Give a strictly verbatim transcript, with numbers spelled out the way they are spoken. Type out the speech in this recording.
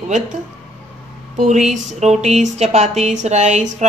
With puris, rotis, chapatis, rice, fried.